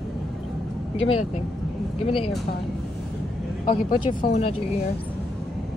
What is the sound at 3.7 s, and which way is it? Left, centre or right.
Speech, left.